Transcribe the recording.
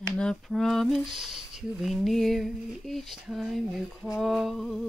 And I promise to be near each time you call.